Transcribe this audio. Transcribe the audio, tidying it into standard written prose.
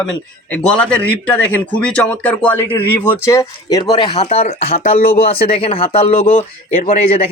পাবেন। গলাতে রিপটা দেখেন, খুবই চমৎকার কোয়ালিটির রিপ হচ্ছে। এরপরে হাতার লোগো আছে দেখেন, হাতার লোগো। এরপরে এই যে দেখেন।